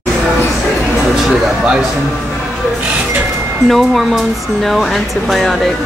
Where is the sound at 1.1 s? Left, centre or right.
Centre.